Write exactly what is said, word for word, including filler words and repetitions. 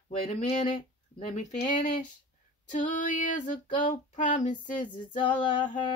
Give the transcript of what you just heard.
Wait a minute, let me finish. Two years ago, promises is all I heard.